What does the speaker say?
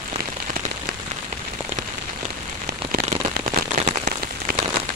(no speech)